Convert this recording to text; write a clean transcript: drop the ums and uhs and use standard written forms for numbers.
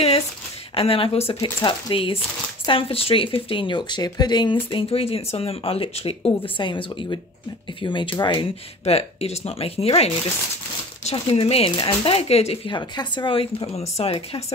Dinners. And then I've also picked up these Stamford Street 15 Yorkshire puddings. The ingredients on them are literally all the same as what you would if you made your own, but you're just not making your own. You're just chucking them in, and they're good if you have a casserole. You can put them on the side of casserole.